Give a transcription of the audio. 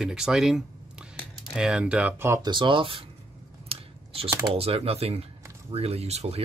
Exciting. And pop this off. It just falls out, nothing really useful here.